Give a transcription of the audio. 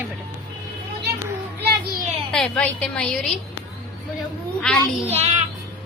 मुझे भूख लगी है. ते बाई, ते मयुरी मुझे भूख आली. लगी है.